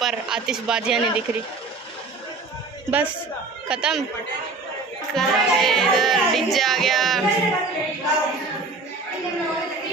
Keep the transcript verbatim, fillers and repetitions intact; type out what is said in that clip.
पर आतिशबाजियां नहीं दिख रही। बस खत्म। इधर डीजे आ गया।